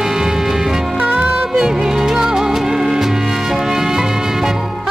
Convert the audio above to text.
I'll be yours.